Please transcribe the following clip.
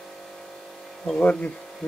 Видно.